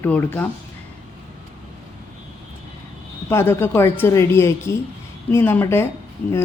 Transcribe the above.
ഇട്ട് കൊടുക്കാം. അപ്പോൾ അതൊക്കെ കുഴച്ച് റെഡിയാക്കി. ഇനി നമ്മുടെ